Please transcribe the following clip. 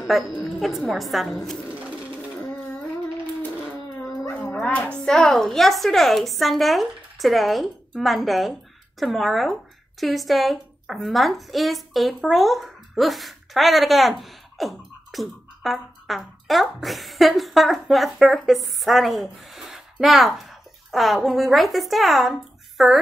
But it's more sunny. All right, so yesterday, Sunday, today, Monday, tomorrow, Tuesday, our month is April. Oof, try that again. A-P-R-I-L. And our weather is sunny. Now, when we write this down, first